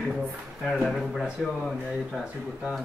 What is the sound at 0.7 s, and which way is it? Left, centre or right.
Speech, centre.